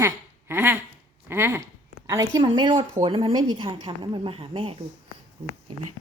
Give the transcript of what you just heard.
ฮะ ฮะอะไรที่มันไม่โลดโผนมันไม่มีทางทำแล้วมันมาหาแม่ดู เห็นไหม